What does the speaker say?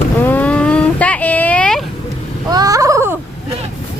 จ้าเอ โอ้